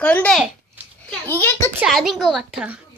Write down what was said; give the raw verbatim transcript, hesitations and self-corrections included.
그런데 이게 끝이 아닌 것 같아.